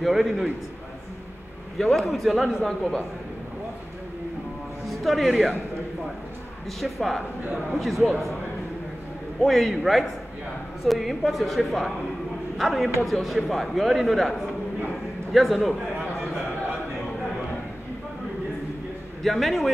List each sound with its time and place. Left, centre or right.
0.0 s speech: centre
1.8 s speech: centre
2.7 s a man's voice: centre
4.8 s speech: centre
6.8 s speech: centre
9.4 s speech: centre
15.3 s speech: centre
19.2 s speech: centre